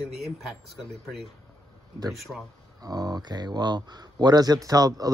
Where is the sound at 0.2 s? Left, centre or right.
Centre.